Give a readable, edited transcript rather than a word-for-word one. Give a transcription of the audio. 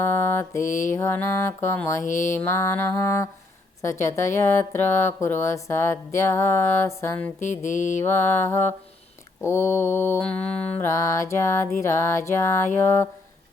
तेहनाकमहिमानः सचत यत्र पूर्वसाध्याः सन्ति देवाः। ॐ राजाधिराजाय।